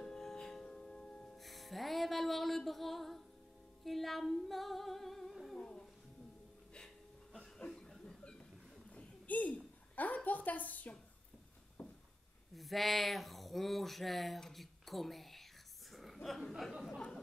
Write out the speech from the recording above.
Fait valoir le bras et la main. I. Importation. Ver rongeur du commerce.